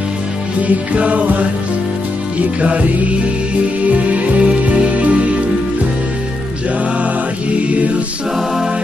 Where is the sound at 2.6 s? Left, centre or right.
Right.